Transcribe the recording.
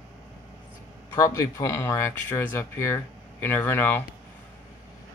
Probably put more extras up here. You never know.